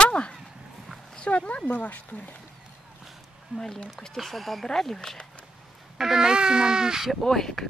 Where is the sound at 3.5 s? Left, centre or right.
Centre.